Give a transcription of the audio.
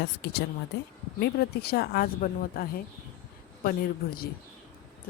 किचनमध्ये. मी प्रतीक्षा आज बनवत आहे पनीर भुर्जी. तर